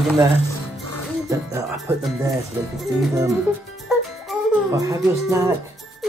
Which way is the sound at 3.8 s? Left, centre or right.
Centre.